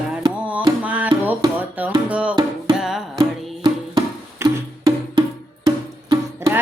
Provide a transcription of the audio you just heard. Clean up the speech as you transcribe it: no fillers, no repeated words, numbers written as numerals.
કાનો મારો પતંગ ઉડાડે.